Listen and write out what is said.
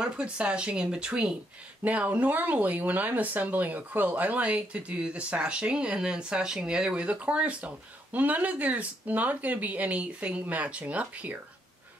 To put sashing in between. Now, normally when I'm assembling a quilt, I like to do the sashing and then sashing the other way, the cornerstone. Well, there's not going to be anything matching up here.